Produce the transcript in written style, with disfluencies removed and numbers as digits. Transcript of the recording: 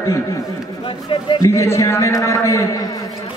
लीजिए 96 नंबर के।